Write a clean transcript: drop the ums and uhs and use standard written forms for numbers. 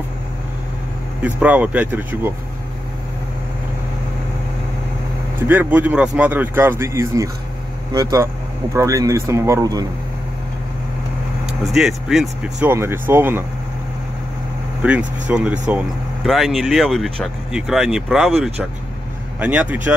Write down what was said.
И справа 5 рычагов. Теперь будем рассматривать каждый из них. Но это управление навесным оборудованием. Здесь, в принципе, все нарисовано. В принципе, все нарисовано. Крайний левый рычаг и крайний правый рычаг, они отвечают.